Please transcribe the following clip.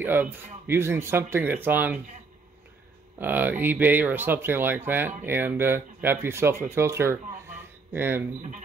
Of using something that's on eBay or something like that, and got yourself a filter and